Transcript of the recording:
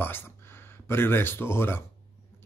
Basta. Per il resto, ora.